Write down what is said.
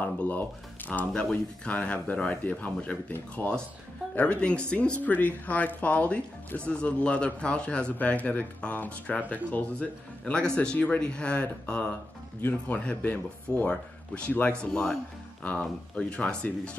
Bottom below. That way you can kind of have a better idea of how much everything costs. Everything seems pretty high quality. This is a leather pouch. It has a magnetic strap that closes it. And like I said, she already had a unicorn headband before, which she likes a lot. Are you trying to see if you can